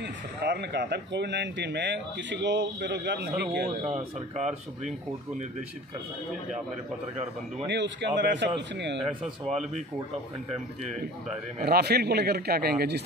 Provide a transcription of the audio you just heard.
सरकार ने कहा था कोविड-19 में किसी को बेरोजगार नहीं किया। वो सरकार सुप्रीम कोर्ट को निर्देशित कर सकती है कि आप मेरे पत्रकार बंधु हैं। नहीं, उसके अंदर ऐसा कुछ नहीं है। ऐसा सवाल भी court of contempt के दायरे में। राफेल को लेकर क्या कहेंगे जिस?